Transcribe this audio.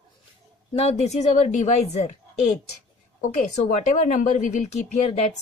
Now this is our divisor 8. Okay, so whatever number we will keep here, that